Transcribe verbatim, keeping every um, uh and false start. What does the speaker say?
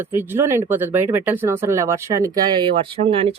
Fridge లో నిండిపోతుంది, బయట పెట్టాల్సిన అవసరం లేదు. వర్షానికి వర్షం కానీ.